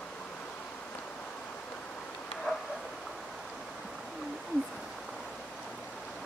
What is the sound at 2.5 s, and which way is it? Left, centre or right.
Bow-wow, centre.